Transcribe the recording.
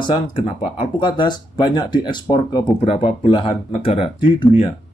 Alasan kenapa alpukat Hass banyak diekspor ke beberapa belahan negara di dunia.